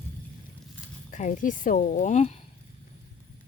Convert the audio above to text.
ไข่ที่สอง